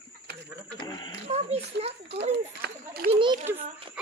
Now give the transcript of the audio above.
Bobby's not going. We need to.